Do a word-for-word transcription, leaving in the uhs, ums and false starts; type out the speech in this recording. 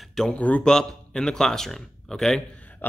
Don't group up in the classroom, okay?